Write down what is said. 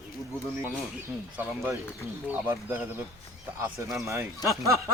উদ্বোধনী মানুষ সালাম ভাই, আবার দেখা যাবে আছে না নাই।